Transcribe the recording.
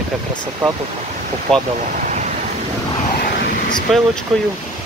Яка красота тут попадала. З пилочкою.